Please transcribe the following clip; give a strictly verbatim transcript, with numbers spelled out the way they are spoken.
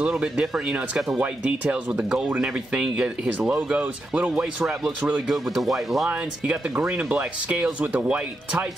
A little bit different, you know, it's got the white details with the gold and everything. You got his logos. Little waist wrap looks really good with the white lines. You got the green and black scales with the white tights.